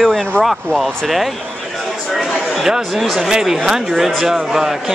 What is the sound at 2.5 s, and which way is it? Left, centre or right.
A man's voice, centre.